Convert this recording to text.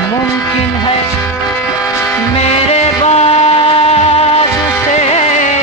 मुमकिन है मेरे बाद से।